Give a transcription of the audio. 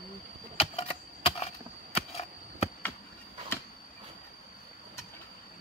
(no speech)